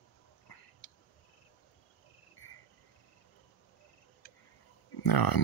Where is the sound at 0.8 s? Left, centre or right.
Centre.